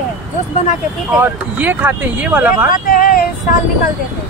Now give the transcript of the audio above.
Juice बना के पीते। और ये खाते हैं, ये वाला भाग खाते हैं, साल निकाल देते हैं।